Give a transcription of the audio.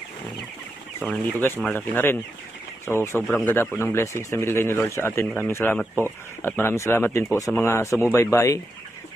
Ayan. So nandito guys, malaki na rin. So sobrang ganda po ng blessings na binigay ni Lord sa atin. Maraming salamat po. At maraming salamat din po sa mga sumubaybay.